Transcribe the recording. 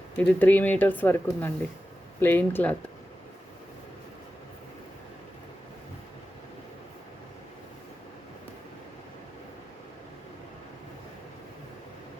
ఇది 3 మీటర్స్ వరకు ఉందండి, ప్లెయిన్ క్లాత్.